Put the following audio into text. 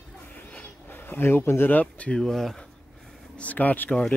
I opened it up to Scotchgard